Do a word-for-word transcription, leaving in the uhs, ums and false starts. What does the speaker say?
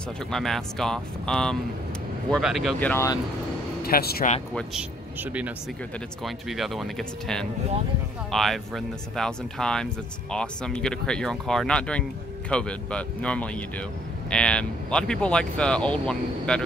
So I took my mask off. Um, we're about to go get on Test Track, which should be no secret that it's going to be the other one that gets a ten. I've ridden this a thousand times. It's awesome. You get to create your own car. Not during COVID, but normally you do. And a lot of people like the old one better.